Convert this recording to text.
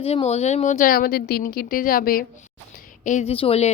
যে মজায় মজায় আমাদের দিন কেটে যাবে। এই যে চলে।